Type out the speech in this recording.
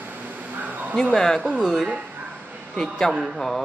Nhưng mà có người đó, thì chồng họ.